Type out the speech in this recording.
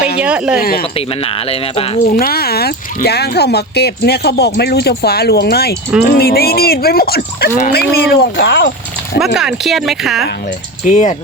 ไปเยอะเลย ปกติมันหนาเลยแม่ป้า โอ้โหน่าจ้างเข้ามาเก็บเนี่ยเขาบอกไม่รู้จะฟ้าหลวงหน่อยมันมีได้ดีดไปหมด ไม่มีหลวงเขา เมื่อก่อนเครียดไหมคะ บางเลย เครียด